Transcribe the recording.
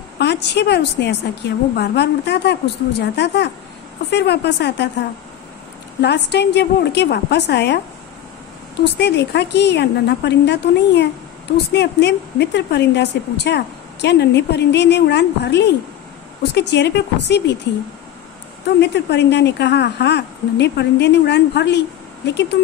5-6 बार उसने ऐसा किया। वो बार बार उड़ता था, कुछ दूर जाता था और फिर वापस आता था। लास्ट टाइम जब वो उड़ के वापस आया तो उसने देखा कि यह नन्हा परिंदा तो नहीं है। तो उसने अपने मित्र परिंदा से पूछा, क्या नन्हे परिंदे ने उड़ान भर ली? उसके चेहरे पे खुशी भी थी। तो मित्र परिंदा ने कहा, हाँ, नन्हे परिंदे ने उड़ान भर ली, लेकिन तुम